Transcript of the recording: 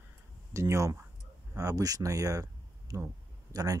Днем. Обычно я, ну, раньше.